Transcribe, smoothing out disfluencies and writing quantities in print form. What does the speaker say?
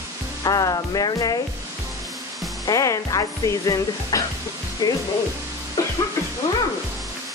Marinade, and I seasoned, excuse me.